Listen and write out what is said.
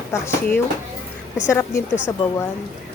Paksiw. Masarap din to sa bawan.